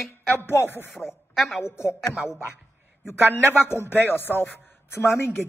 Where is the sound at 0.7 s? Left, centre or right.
Left.